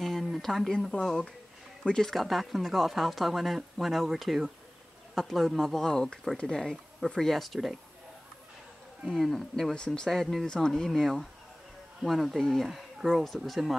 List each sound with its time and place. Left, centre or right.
0.0 s a sound: centre
1.9 s speech: centre
2.1 s speech: centre
5.9 s speech: centre
9.1 s speech: centre